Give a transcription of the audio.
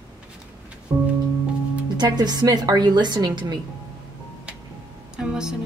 Detective Smith, are you listening to me? I'm listening.